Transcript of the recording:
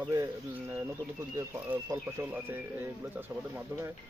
নতুন নতুন যে ফল ফসল আছে এগুলো চাষাবাদের মাধ্যমে।